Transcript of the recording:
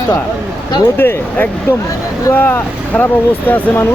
রোদে একদম পুরা খারাপ অবস্থা আছে মানুষ।